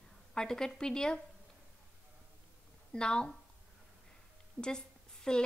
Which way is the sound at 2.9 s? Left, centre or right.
Centre.